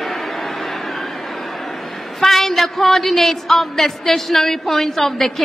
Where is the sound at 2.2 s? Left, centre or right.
Centre.